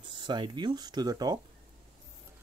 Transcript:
Side views to the top.